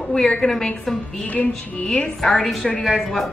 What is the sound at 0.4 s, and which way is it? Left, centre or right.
Speech, centre.